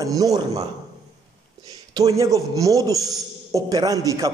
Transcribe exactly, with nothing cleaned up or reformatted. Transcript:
Norma. To je njegov modus operandi, kako.